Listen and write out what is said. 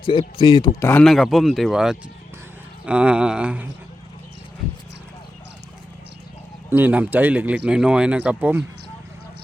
FC ทุกท่านนะครับผมที่ว่า มีน้ำใจเล็กๆน้อยๆนะครับผม